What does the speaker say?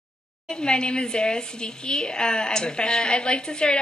My name is Zara Siddiqui. I'm a freshman. I'd like to start